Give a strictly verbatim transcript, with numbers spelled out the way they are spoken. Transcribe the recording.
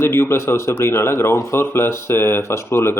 Duplex house அப்படின்னால ground floor plus first ஃப்ளோரில்.